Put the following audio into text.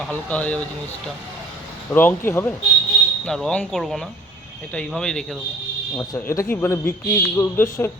হালকা হয়ে যাবে জিনিসটা। রং কি হবে? না, রং করবো না, এটা এইভাবেই রেখে দেবো। আচ্ছা, এটা কি মানে বিক্রির উদ্দেশ্যে?